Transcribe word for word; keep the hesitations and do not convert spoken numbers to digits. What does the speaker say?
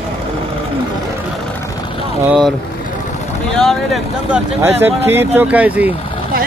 और भाई साहब खीर चोखा सी।